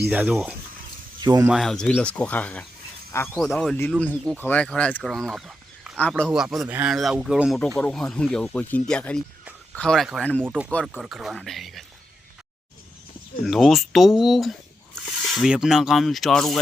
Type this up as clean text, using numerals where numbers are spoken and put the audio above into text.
દીધા જો જો માયા જોઈ લસકો ખા ખા. આખો દાડો લીલું ને હુંકું ખવડાય ખવડાય જ કરવાનું. આપણે હું આપણે તો ભેણ આવું કેવડો મોટો કરવો હોય, શું કેવું, કોઈ ચિંતા ખરી? ખવડાય ખવડાય મોટો કર કર કરવાનો ડાયરેક્ટ. दोस्तों, अभी अपना काम स्टार्ट हो गया।